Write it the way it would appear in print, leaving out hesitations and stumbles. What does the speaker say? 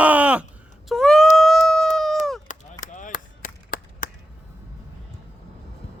좋아. Nice nice.